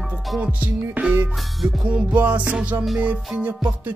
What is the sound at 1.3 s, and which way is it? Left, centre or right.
Music, centre.